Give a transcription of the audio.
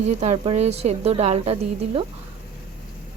যে তারপরে সেদ্ধ ডালটা দিয়ে দিল।